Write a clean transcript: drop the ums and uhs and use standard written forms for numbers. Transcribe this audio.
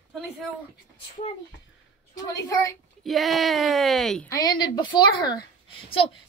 22, 20, 23. Yay! I ended before her. So.